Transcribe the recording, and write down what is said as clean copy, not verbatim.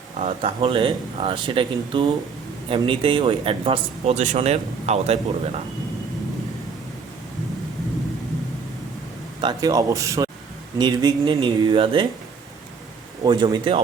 তাহলে সেটা কিন্তু এমনিতেই ওই অ্যাডভার্স পজেশনের আওতায় পড়বে না। তাকে অবশ্যই নির্বিঘ্নে নির্বিবাদে ওই জমিতে।